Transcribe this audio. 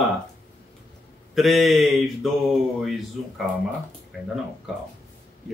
3, 2, 1, calma. Ainda não, calma.